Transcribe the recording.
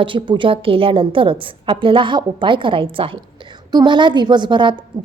पूजा केल्यानंतरच आपल्याला हा उपाय करायचा आहे. तुम्हाला दिवसभरात.